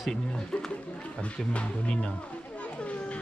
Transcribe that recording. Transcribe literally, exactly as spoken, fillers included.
Sini lah. Pantai Madonnina.